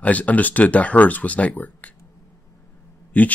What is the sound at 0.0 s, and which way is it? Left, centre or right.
Speech, left.